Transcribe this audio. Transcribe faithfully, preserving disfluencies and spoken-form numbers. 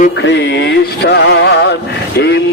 খ্রিস্টান।